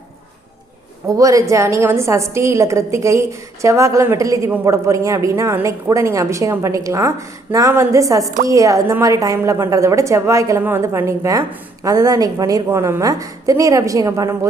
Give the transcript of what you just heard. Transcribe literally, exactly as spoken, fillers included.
ஒவ்வொரு ஜ நீங்கள் வந்து சஷ்டி இல்லை கிருத்திகை செவ்வாய்க்கிழமை வெற்றிலை தீபம் போட போகிறீங்க அப்படின்னா அன்னைக்கு கூட நீங்கள் அபிஷேகம் பண்ணிக்கலாம். நான் வந்து சஷ்டி அந்த மாதிரி டைமில் பண்ணுறதை விட செவ்வாய்க்கிழமை வந்து பண்ணிக்குவேன். அதை தான் இன்றைக்கி பண்ணியிருக்கோம். நம்ம திருநீர் அபிஷேகம் பண்ணும்போது.